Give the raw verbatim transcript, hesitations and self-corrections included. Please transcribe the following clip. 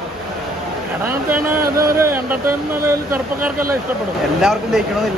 എടാ, ഇതൊരു എന്റർടൈൻമെന്റ് നിലയിൽ ചെറുപ്പക്കാർക്കെല്ലാം ഇഷ്ടപ്പെടും. എല്ലാവർക്കും ദഹിക്കണമെന്നില്ല.